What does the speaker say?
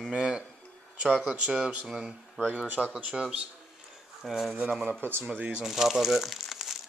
Mint chocolate chips and then regular chocolate chips. And then I'm going to put some of these on top of it.